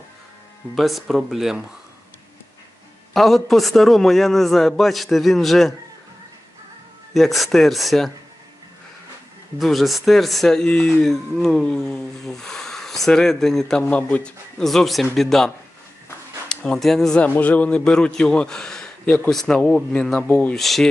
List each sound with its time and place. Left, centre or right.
0.8 s speech: centre
3.1 s speech: centre
7.1 s speech: centre
9.6 s a man's voice: centre
13.8 s a man's voice: centre
14.6 s speech: centre
17.2 s a man's voice: centre
20.6 s speech: centre